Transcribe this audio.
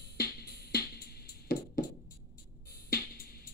(no speech)